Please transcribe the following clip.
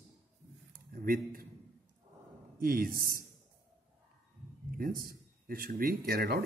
With ease means it should be carried out.